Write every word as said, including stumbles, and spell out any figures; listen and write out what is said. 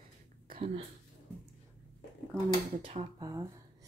Kind of gone over the top of.